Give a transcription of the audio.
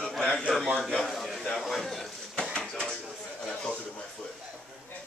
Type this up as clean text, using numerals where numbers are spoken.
Back her mark up that way. And I felt it in my foot.